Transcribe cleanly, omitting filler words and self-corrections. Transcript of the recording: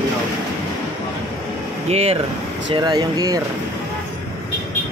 Gear. Sira yung gear.